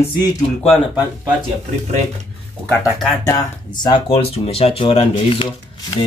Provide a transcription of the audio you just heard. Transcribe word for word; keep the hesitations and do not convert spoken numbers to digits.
See, tulikuwa na pa- part ya pre-prep, kukatakata circles tumeshachora, ndio hizo. The